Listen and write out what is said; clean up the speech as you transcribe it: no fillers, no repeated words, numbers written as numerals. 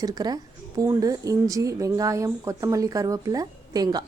வச்சுருக்கிற பூண்டு, இஞ்சி, வெங்காயம், கொத்தமல்லி, கருவேப்பிலை, தேங்காய்.